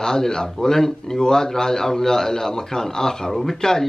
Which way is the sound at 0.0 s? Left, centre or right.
Centre.